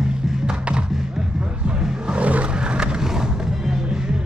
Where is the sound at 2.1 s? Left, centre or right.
Right.